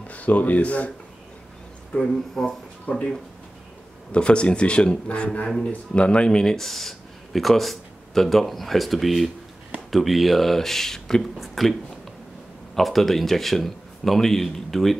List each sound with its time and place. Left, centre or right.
0.0 s speech: left
1.9 s speech: centre
2.9 s speech: left
4.1 s speech: left; by 11.7 s centre
12.7 s speech: centre